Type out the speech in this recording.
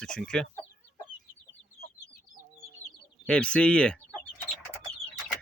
Çünkü. Hepsi iyi.